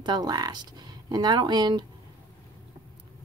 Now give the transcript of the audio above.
the last. And that'll end.